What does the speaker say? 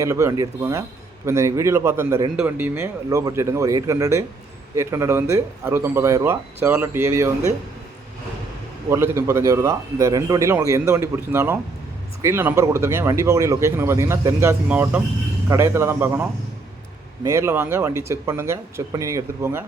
நேரில் போய் வண்டி எடுத்துக்கோங்க. இப்போ இந்த வீடியோவில் பார்த்த இந்த ரெண்டு வண்டியுமே லோ பட்ஜெட்டுங்க. ஒரு 800 வந்து 69,000 ரூபா. செவர்லெட் ஏவியோ வந்து 1,35,000 தான். இந்த ரெண்டு வண்டியில் உங்களுக்கு எந்த வண்டி பிடிச்சிருந்தாலும் ஸ்க்ரீனில் நம்பர் கொடுத்துருக்கேன். வண்டி பார்க்கக்கூடிய லொக்கேஷனுக்கு பார்த்தீங்கன்னா தென்காசி மாவட்டம் கடையத்தில் தான் பார்க்கணும். நேரில் வாங்க, வண்டி செக் பண்ணுங்கள். செக் பண்ணி நீங்கள் எடுத்துகிட்டு போங்க.